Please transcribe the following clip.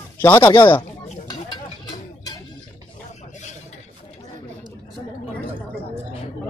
شاہ گھر گیا ہویا۔